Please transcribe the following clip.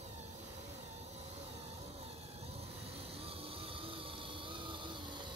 (no speech)